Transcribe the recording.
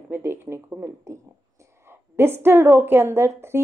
में देखने को मिलती हैं। डिस्टल रो के अंदर 3